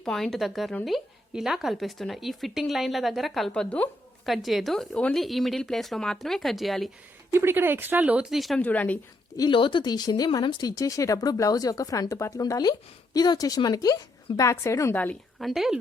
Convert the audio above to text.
Point దగ్గర నుండి ఇలా కలిపేస్తున్నా. ఈ ఫిట్టింగ్ లైన్ల దగ్గర కలపొద్దు, కట్ చేయొద్దు. ఓన్లీ ఈ మిడిల్ ప్లేస్లో మాత్రమే కట్ చేయాలి. ఇప్పుడు ఇక్కడ ఎక్స్ట్రా లోతు తీసినాం చూడండి. ఈ లోతు తీసింది మనం స్టిచ్ చేసేటప్పుడు బ్లౌజ్ యొక్క ఫ్రంట్ పార్ట్లు ఉండాలి, ఇది వచ్చేసి మనకి బ్యాక్ సైడ్ ఉండాలి. అంటే